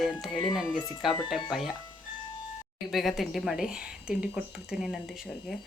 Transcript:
ಅಂತ ಹೇಳಿ ನನಗೆ ಸಿಕ್ಕಾಪಟ್ಟೆ ಭಯ. ಬೇಗ ಬೇಗ ತಿಂಡಿ ಮಾಡಿ ತಿಂಡಿ ಕೊಟ್ಬಿಡ್ತೀನಿ ನಂದೀಶ್ ಅವ್ರಿಗೆ.